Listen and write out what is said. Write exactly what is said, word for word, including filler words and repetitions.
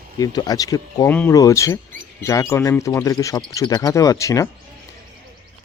কিন্তু আজকে কম রয়েছে, যার কারণে আমি তোমাদেরকে সব কিছু দেখাতে পারছি না।